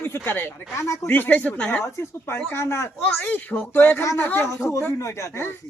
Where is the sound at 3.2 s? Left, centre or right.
Left.